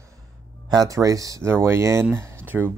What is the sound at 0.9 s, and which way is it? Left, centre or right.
Speech, right.